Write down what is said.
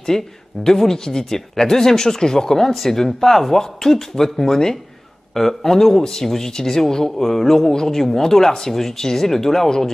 De vos liquidités. La deuxième chose que je vous recommande, c'est de ne pas avoir toute votre monnaie en euros si vous utilisez l'euro aujourd'hui ou en dollars si vous utilisez le dollar aujourd'hui.